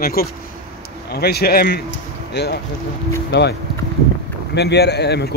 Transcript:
Dann guck. Auch wenn ich hier, ja, Давай. Wenn wir,